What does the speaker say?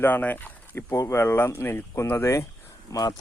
ഇപ്പോൾ വെള്ളം നിൽക്കുന്നത്.